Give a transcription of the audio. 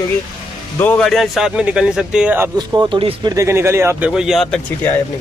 क्योंकि दो गाड़ियाँ साथ में निकल नहीं सकती है। आप उसको थोड़ी स्पीड देके निकालिए। आप देखो यहाँ तक छींटे आए अपनी।